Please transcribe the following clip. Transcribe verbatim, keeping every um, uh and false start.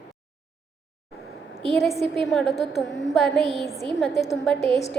ಈ ರೆಸಿಪಿ ಮಾಡೋದು ತುಂಬಾ ಈಸಿ ಮತ್ತು ತುಂಬ ಟೇಸ್ಟಿ.